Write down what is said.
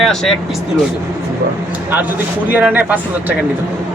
আসে এক পিস নিলেও দেবো। আর যদি কুরিয়ারে নেয় 5000 টাকা নিতে পারবো।